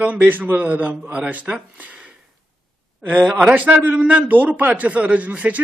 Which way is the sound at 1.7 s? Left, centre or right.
Right.